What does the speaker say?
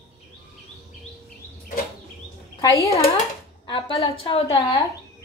खाइए ना, एप्पल अच्छा होता है।